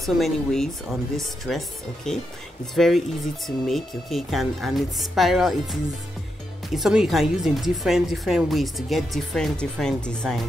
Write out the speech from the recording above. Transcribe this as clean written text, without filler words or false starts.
So many ways on this dress, okay? It's very easy to make, okay? You can, and it's spiral. It's something you can use in different, different ways to get different, different designs.